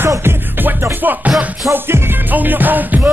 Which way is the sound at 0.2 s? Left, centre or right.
Right.